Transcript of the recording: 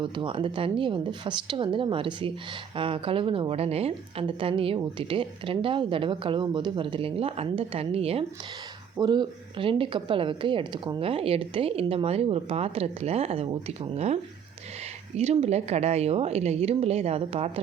ஊற்றுவோம். அந்த தண்ணியை வந்து ஃபஸ்ட்டு வந்து நம்ம அரிசி கழுவுன உடனே அந்த தண்ணியை ஊற்றிட்டு, ரெண்டாவது தடவை கழுவும் போது வருது இல்லைங்களா, அந்த தண்ணியை ஒரு 2 கப் அளவுக்கு எடுத்துக்கோங்க. எடுத்து இந்த மாதிரி ஒரு பாத்திரத்தில் அதை ஊற்றிக்கோங்க. இரும்பில் கடாயோ இல்லை இரும்பில் ஏதாவது பாத்திரம்.